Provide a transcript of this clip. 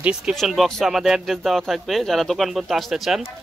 Description বক্সে আমাদের address দেওয়া থাকবে, যারা দোকান পর্যন্ত আসতে চান।